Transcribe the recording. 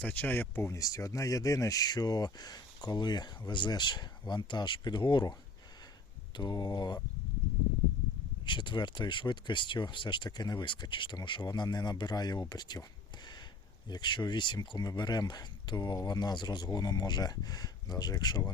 Вистачає повністю. Одне єдине, що коли везеш вантаж під гору, то четвертою швидкістю все ж таки не вискочиш, тому що вона не набирає обертів. Якщо вісімку ми беремо, то вона з розгону може, навіть якщо вона